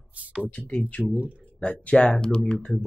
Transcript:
Của chính Thiên Chúa là Cha luôn yêu thương.